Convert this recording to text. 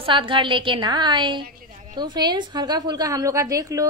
साथ घर लेके ना आए। तो फ्रेंड्स हल्का फुल्का हम लोग का देख लो।